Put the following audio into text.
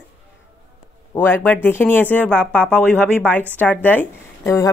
ও একবার দেখে নিয়েছে, বা পাপা ওইভাবেই বাইক স্টার্ট দেয়, তাই ওইভাবে।